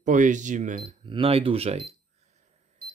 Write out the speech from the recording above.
Pojeździmy najdłużej.